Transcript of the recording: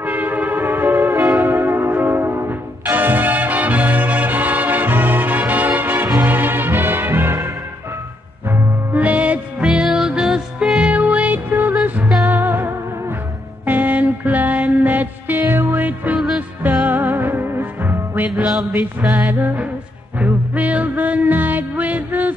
Let's build a stairway to the stars and climb that stairway to the stars with love beside us to fill the night with the